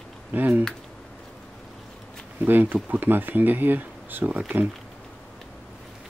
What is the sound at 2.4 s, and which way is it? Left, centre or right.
Speech, right.